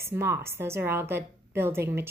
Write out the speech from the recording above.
Moss. Those are all good building materials.